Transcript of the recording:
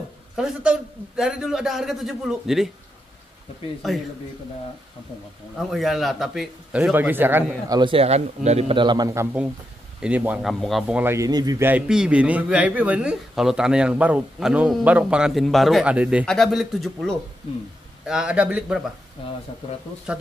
Kalau saya tahu dari dulu ada harga 70. Jadi? Tapi sini lebih pada kampung-kampung lah. Oh, iyalah, tapi bagi saya kan, kalau saya kan dari pedalaman kampung, ini bukan kampung-kampung lagi, ini VVIP ini. VVIP bah ini. Kalau tanah yang baru, anu, baru pengantin baru. Okey, ada deh. Ada bilik 70. Ada bilik berapa? 100.